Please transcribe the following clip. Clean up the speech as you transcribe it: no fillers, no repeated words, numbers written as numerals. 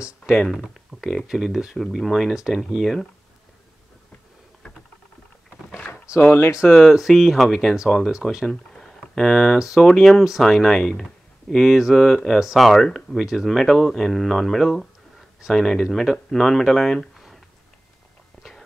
10. Okay, actually this should be minus 10 here. So let's see how we can solve this question. Sodium cyanide is a salt which is metal and non-metal. Cyanide is metal, non-metal ion.